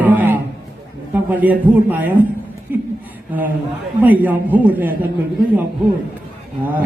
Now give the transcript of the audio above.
ต้องมาเรียนพูดใหม่ ไม่ยอมพูดเลยอาจารย์หมึกไม่ยอมพูด